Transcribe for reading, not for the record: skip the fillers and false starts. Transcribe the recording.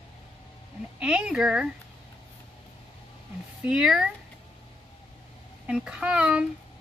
And anger and fear and calm.